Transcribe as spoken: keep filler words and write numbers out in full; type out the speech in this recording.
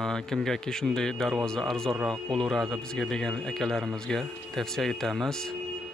Kimgaki shunday darvoza arzonroq bo'laveradi bizga degan akalarimizga tavsiya etamiz.